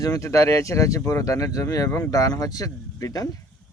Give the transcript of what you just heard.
জমিতে দাঁড়িয়ে আছে এটা হচ্ছে বড় ধানের জমি এবং ধান হচ্ছে বিধান।